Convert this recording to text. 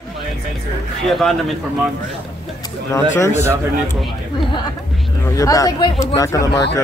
She abandoned me for months. Nonsense. Without her nipple. You're back. I was like, wait, we're going back on the market.